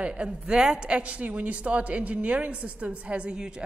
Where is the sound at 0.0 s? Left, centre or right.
Right.